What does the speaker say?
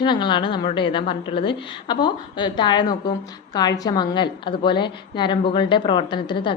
ലക്ഷണങ്ങളാണ് നമ്മളോട് എഴുതാൻ പറഞ്ഞിട്ടുള്ളത്. അപ്പോൾ താഴെ നോക്കും, കാഴ്ച മങ്ങൽ, അതുപോലെ ഞരമ്പുകളുടെ പ്രവർത്തനത്തിന്.